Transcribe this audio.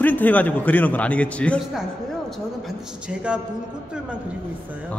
프린트 해가지고 그리는 건 아니겠지? 그러진 않고요. 저는 반드시 제가 본 꽃들만 그리고 있어요.